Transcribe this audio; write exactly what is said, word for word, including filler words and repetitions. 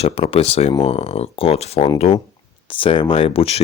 Прописуємо код фонду. Це має бути.